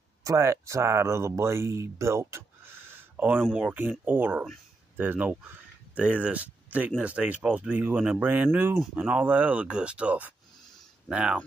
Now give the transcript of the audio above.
flat side of the blade belt are in working order. There's this thickness they supposed to be when they're brand new and all that other good stuff. Now,